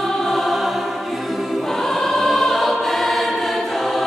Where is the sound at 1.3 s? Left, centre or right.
Centre.